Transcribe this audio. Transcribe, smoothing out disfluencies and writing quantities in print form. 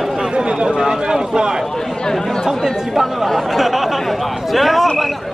充电机棒了吧？